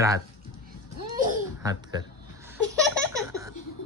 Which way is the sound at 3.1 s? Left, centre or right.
Centre.